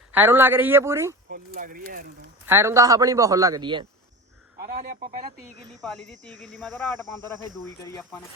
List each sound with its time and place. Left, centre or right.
0.1 s a man's voice: centre
1.5 s speech: right
2.5 s a man's voice: centre
4.6 s speech: right
5.8 s speech: centre